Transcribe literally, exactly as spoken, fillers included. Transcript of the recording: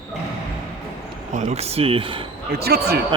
아, 역시. 찍었지?